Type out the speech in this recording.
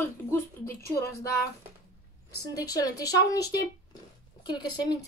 Gustul de churros, dar sunt excelente. Și au niște, cred că semințe.